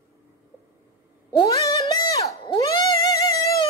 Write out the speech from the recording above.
ومأواهم.